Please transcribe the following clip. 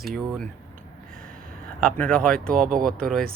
আপনারা হয়তো অবগত রয়েছেন।